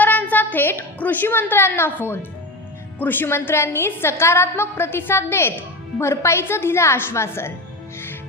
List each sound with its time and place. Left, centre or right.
0.0 s a woman's voice: left